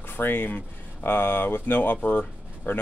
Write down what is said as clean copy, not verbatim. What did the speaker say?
Frame with no upper or no